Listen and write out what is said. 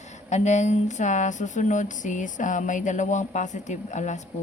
And then sa susunod sis, may dalawang positive alas po.